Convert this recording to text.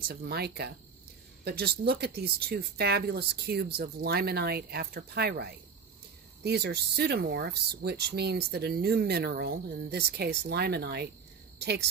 Of mica, but just look at these two fabulous cubes of limonite after pyrite. These are pseudomorphs, which means that a new mineral, in this case limonite, takes